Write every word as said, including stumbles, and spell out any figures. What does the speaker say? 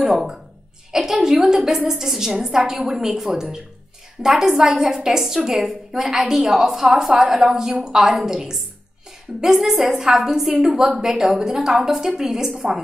Wrong. It can ruin the business decisions that you would make further. That is why you have tests to give you an idea of how far along you are in the race. Businesses have been seen to work better with an account of their previous performance.